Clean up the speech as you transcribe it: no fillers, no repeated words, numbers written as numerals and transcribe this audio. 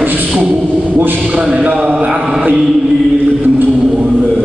Jusqu'au bout. وشكرا على العرض القيم اللي قدمته.